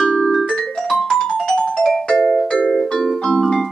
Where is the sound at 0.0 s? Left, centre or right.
Left.